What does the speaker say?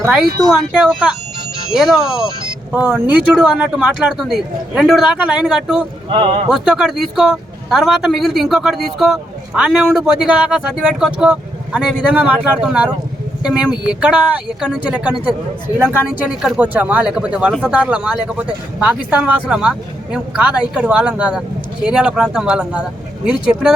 రైతు అంటే ఒక ఏదో నీచుడు అన్నట్టు మాట్లాడుతుంది. రెండు దాకా లైన్ కట్టు, వస్తే ఒకటి తీసుకో, తర్వాత మిగిలితే ఇంకొకటి తీసుకో, ఆడనే ఉండు పొద్దుగా దాకా సర్ది పెట్టుకోవచ్చుకో అనే విధంగా మాట్లాడుతున్నారు. అంటే మేము ఎక్కడి నుంచి శ్రీలంక నుంచి ఇక్కడికి వచ్చామా, లేకపోతే వలసదారులమా, లేకపోతే పాకిస్తాన్ వాసులమా? మేము కాదా? ఇక్కడి వాళ్ళం కాదా? చేర్యాల ప్రాంతం వాళ్ళం కాదా? మీరు చెప్పిన.